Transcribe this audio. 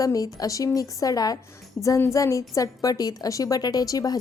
चमचमीत अशी मिक्स डाळ, झणझणीत चटपटीत अशी बटाट्याची भाजी.